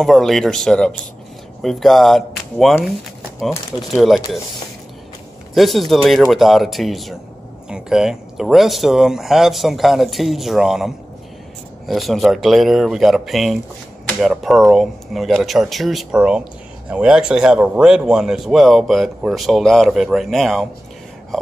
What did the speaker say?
Of our leader setups. We've got one, well, let's do it like this. This is the leader without a teaser, okay? The rest of them have some kind of teaser on them. This one's our glitter. We got a pink, we got a pearl, and then we got a chartreuse pearl. And we actually have a red one as well, but we're sold out of it right now.